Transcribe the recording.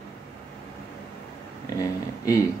I.